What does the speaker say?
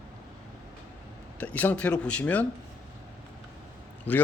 이 상태로 보시면 우리가